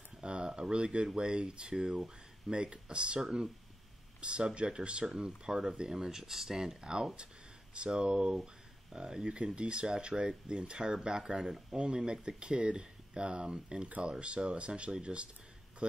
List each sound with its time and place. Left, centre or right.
0.2 s speech: right
3.2 s speech: centre
4.2 s speech: right